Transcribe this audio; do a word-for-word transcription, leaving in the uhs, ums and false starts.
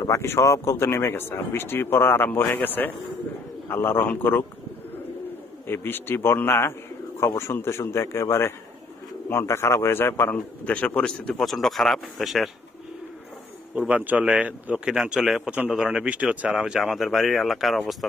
বাকি সব কবুতর নেমে গেছে। আর বৃষ্টি পড়া আরম্ভ হয়ে গেছে, আল্লাহ রহম করুক। এই বৃষ্টি বন্যা খবর শুনতে শুনতে একেবারে মনটা খারাপ হয়ে যায়, কারণ দেশের পরিস্থিতি প্রচন্ড খারাপ। দেশের পূর্বাঞ্চলে দক্ষিণাঞ্চলে প্রচন্ড ধরনের বৃষ্টি হচ্ছে। আর যে আমাদের বাড়ির এলাকার অবস্থা।